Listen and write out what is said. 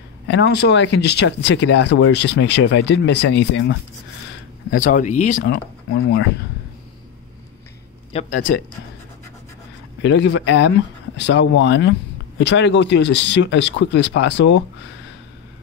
And also I can just check the ticket afterwards, just make sure if I did miss anything. That's all the E's. Oh, no, one more. Yep, that's it. If you're looking for M, I saw one. I try to go through this as quickly as possible.